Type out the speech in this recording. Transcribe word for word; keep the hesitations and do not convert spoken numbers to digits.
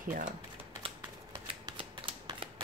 Here.